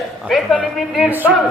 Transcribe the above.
আপনারা নিশ্চিত।